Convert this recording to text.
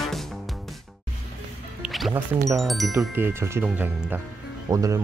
반갑습니다. 민돌띠의 절지동장입니다. 오늘은